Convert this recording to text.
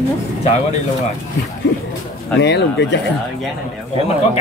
Sợ quá đi luôn rồi. Né luôn cho chắc. Ủa mình có.